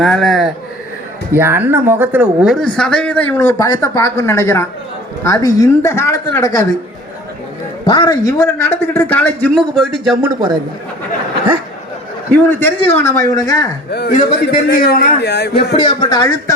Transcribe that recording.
அதனால என் அண்ணன் முகத்தில் 1% இவனுக்கு பயத்தை பார்க்கணும்னு நினைக்கிறான். அது இந்த காலத்தில் நடக்காது. பாரு, இவரை நடந்துக்கிட்டு காலை ஜிம்முக்கு போயிட்டு ஜம்முன்னு போறாரு. இவனுக்கு தெரிஞ்சுக்க வேணாமா? இவனுங்க இதை பத்தி தெரிஞ்சுக்க வேணாம். எப்படியாப்பட்ட அழுத்த.